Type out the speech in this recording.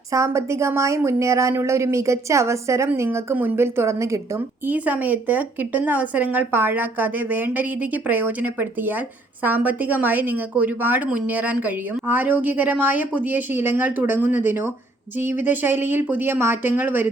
സാമ്പത്തികമായി മുന്നേറാനുള്ള ഒരു മികച്ച അവസരം നിങ്ങൾക്ക് മുൻപിൽ തുറന്നു കിട്ടും. ഈ സമയത്ത് കിട്ടുന്ന അവസരങ്ങൾ പാഴാക്കാതെ വേണ്ട രീതിക്ക് പ്രയോജനപ്പെടുത്തിയാൽ സാമ്പത്തികമായി നിങ്ങൾക്ക് ഒരുപാട് മുന്നേറാൻ കഴിയും. ആരോഗ്യകരമായ പുതിയ ശീലങ്ങൾ തുടങ്ങുന്നതിനോ ജീവിതശൈലിയിൽ പുതിയ മാറ്റങ്ങൾ.